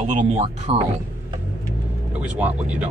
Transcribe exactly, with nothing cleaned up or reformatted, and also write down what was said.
A little more curl. You always want what you don't.